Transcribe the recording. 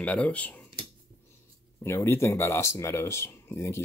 Meadows. You know, what do you think about Austin Meadows? You think he's